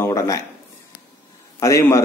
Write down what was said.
உடனே. அதே மாதிரி.